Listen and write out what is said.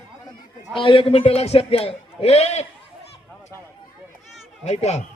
हा, एक मिनिट लक्षात घ्या. ए, ऐका.